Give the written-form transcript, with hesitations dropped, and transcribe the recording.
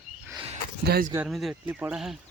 Guys, ગરમી તો એટલી પડે છે.